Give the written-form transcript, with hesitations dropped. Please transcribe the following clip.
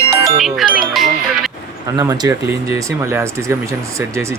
So దానివల్ల అన్న మంచిగా క్లీన్ చేసి మళ్ళీ యాజ్ it ఈస్గా మిషన్ సెట్ చేసి.